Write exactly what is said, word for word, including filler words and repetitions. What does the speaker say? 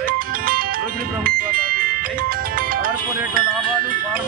దోపిడీ ప్రభుత్వాలు ఉన్నాయి. కార్పొరేట్ లాభాలు, ఫార్మా.